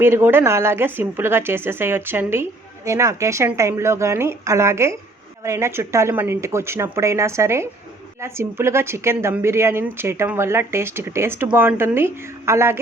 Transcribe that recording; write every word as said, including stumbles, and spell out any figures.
మీరు కూడా నాలాగే సింపుల్గా చేసేసేయొచ్చండి. ఏదైనా అకేషన్ టైంలో కానీ, అలాగే ఎవరైనా చుట్టాలు మన ఇంటికి వచ్చినప్పుడైనా సరే, ఇలా సింపుల్గా చికెన్ దమ్ బిర్యానీని చేయటం వల్ల టేస్ట్కి టేస్ట్ బాగుంటుంది. అలాగే.